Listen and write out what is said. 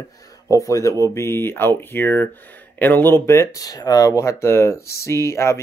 Hopefully that will be out here in a little bit. We'll have to see,